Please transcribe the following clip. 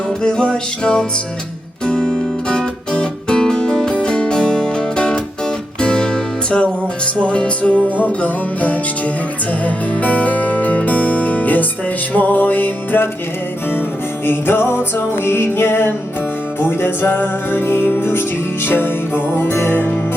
Byłaś nocy. Całą w słońcu oglądać cię chcę. Jesteś moim pragnieniem i nocą, i dniem. Pójdę za nim już dzisiaj, bo wiem.